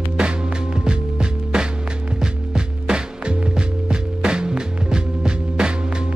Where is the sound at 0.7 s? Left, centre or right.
Right.